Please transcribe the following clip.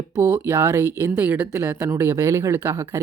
எப்போ யாரை எந்த இடத்துல தன்னுடைய வேலைகளுக்காக.